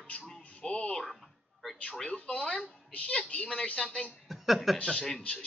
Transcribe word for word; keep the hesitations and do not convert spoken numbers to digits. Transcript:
True form. Her true form? Is she a demon or something? In a sense,